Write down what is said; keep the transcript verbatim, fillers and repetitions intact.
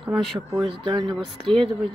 Там еще поезд дальнего следования.